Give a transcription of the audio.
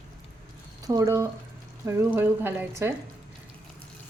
थोडं हळूहळू घालायचं आहे.